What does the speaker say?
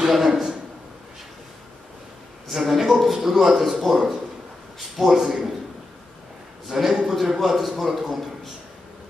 Еквивалент. За да не го повторувате зборот спор за името, за да не го употребувате зборот компромис.